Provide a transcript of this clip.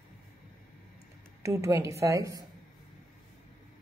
225.